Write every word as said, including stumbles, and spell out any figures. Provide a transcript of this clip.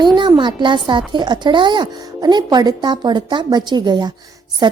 પાણીના માટલા સાથે અથડાયા અને પડતા પડતા બચી ગયા.